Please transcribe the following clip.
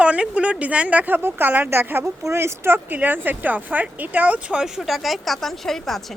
অনেকগুলো ডিজাইন দেখাবো, কালার দেখাবো, পুরো স্টক ক্লিয়ারেন্স একটা অফার। এটাও 600 টাকায় কাতান শাড়ি পাচ্ছেন।